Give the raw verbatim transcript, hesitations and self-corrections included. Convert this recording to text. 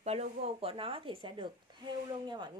Và logo của nó thì sẽ được thêu luôn nha mọi người.